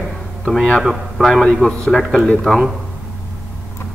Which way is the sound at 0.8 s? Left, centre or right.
Centre.